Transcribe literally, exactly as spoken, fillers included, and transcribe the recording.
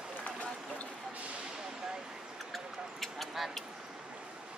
បានបាន។